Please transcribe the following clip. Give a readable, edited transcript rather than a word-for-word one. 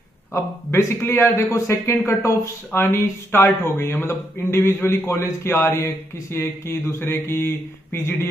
अब बेसिकली यार देखो, second cut offs आनी स्टार्ट हो गई है, मतलब इंडिविजुअली कॉलेज की आ रही है, किसी एक की, दूसरे की, पीजीडी।